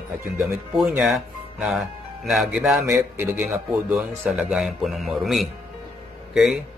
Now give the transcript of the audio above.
At yung damit po niya na ginamit, ilagay na po doon sa lagayan po ng mormi. Okay?